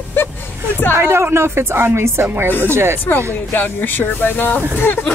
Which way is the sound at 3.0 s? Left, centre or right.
Left.